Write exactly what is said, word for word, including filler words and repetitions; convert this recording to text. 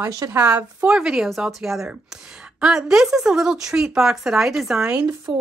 I should have four videos altogether. Uh, this is a little treat box that I designed for.